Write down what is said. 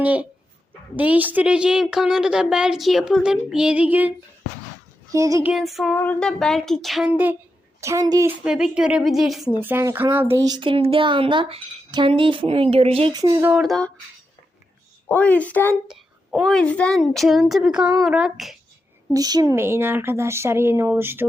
Değiştireceğim kanalı da belki yapılır. 7 gün 7 gün sonra da belki kendi ismimi görebilirsiniz. Yani kanal değiştirildiği anda kendi ismimi göreceksiniz orada. O yüzden çalıntı bir kanal olarak düşünmeyin arkadaşlar yeni oluşturduğum.